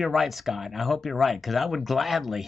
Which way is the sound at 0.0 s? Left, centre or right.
Centre.